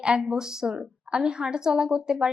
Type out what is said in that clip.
১ বছর। আমি হাঁটাচলা করতে পারি।